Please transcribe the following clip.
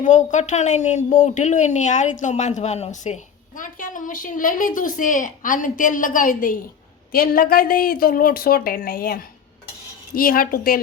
બહુ કઠણ નહીં, બહુ ઢીલું નહીં, આ રીતનો બાંધવાનો છે. ગાંઠિયાનું મશીન લઈ લીધું છે. આને તેલ લગાવી દઈએ. તેલ લગાવી દઈએ તો લોટ સોટે નહીં એમ. એ હાટું તેલ.